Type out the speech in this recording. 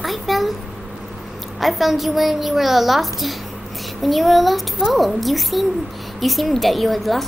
I found you when you were a lost vole. You seemed that you had lost.